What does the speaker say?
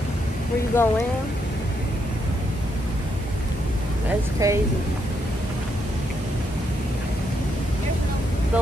Where you going? That's crazy. The